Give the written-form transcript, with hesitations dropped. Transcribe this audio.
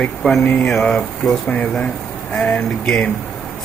Click பண்ணி close பண்ணிடுறேன். And game.